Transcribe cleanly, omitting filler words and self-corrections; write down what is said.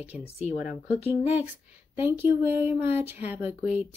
I can see what I'm cooking next. Thank you very much. Have a great